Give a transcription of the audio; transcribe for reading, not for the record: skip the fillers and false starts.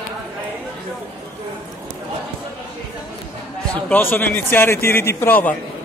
Si possono iniziare i tiri di prova.